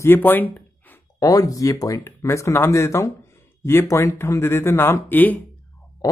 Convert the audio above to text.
ये पॉइंट और ये पॉइंट, मैं इसको नाम दे देता हूं, ये पॉइंट हम दे देते हैं नाम ए।